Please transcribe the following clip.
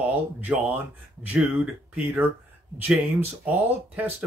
Paul, John, Jude, Peter, James, all